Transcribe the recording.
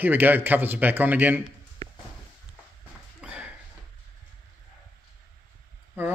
Here we go, the covers are back on again. All